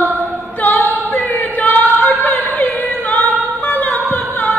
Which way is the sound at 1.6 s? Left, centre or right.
Left.